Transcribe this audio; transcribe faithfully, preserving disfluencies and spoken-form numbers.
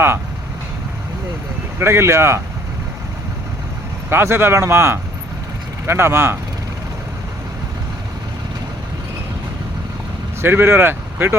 கிடைக்கலையா? காசு ஏதாவது வேணுமா? வேண்டாமா? சரி பெரியவரே, போயிட்டு.